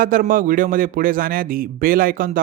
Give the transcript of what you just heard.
तर मग व्हिडिओमध्ये पुढे जाण्याआधी बेल आयकॉन.